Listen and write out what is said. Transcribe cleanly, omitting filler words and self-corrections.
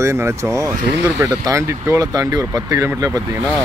நினச்சோம். உளுந்தூர்பேட்டை தாண்டி டோலை தாண்டி ஒரு 10 கிலோமீட்டர்ல பார்த்தீங்கன்னா